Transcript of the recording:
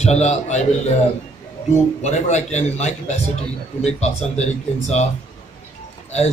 Inshallah, I will do whatever I can in my capacity to make Pakistan Tehreek-e-Insaf as